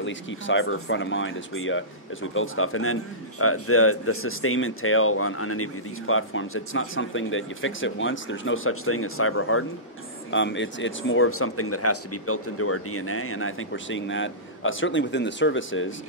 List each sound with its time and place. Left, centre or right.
0.0 s a man's voice: left